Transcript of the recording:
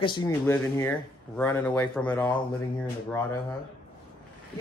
I see me living here, running away from it all, living here in the grotto, huh?